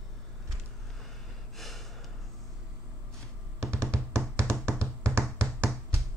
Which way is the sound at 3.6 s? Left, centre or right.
Right.